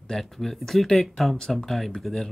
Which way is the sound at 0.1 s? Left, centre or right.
Centre.